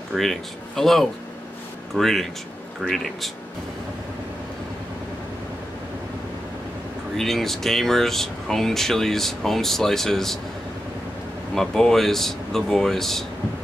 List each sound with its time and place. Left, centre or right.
0.1 s speech: centre
7.2 s speech: centre
11.5 s speech: centre